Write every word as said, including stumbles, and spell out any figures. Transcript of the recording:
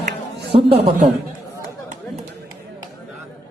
सुंदर पकड.